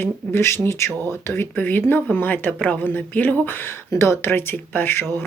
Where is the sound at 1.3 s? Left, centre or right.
Left.